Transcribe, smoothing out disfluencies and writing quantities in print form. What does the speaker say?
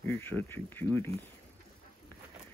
You're such a cutie.